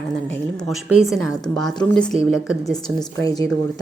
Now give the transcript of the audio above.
ആണെന്നുണ്ടെങ്കിലും വാഷ് ബേസിനകത്തും ബാത്റൂമിന്റെ സ്ലീവിലൊക്കെ ഇത് ജസ്റ്റ് ഒന്ന് സ്പ്രേ ചെയ്ത് കൊടുത്താൽ.